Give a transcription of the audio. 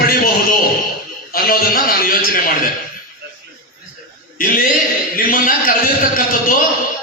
ಪಡಿಬಹುದು ಅನ್ನೋದನ್ನ ನಾನು ಯೋಚನೆ ಮಾಡಿದೆ. ಇಲ್ಲಿ ನಿಮ್ಮನ್ನ ಕರೆದಿರ್ತಕ್ಕಂಥದ್ದು.